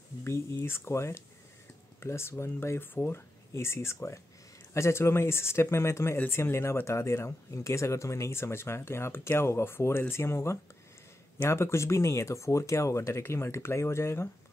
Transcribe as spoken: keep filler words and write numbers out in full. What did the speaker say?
B E square plus one by four E C square. अच्छा चलो मैं इस स्टेप में मैं तुम्हें L C M लेना बता दे रहा हूँ, इन केस अगर तुम्हें नहीं समझ में आया तो। यहाँ पे क्या होगा, four L C M होगा, यहाँ पे कुछ भी नहीं है तो फोर क्या होगा, डायरेक्टली मल्टीप्लाई हो जाएगा।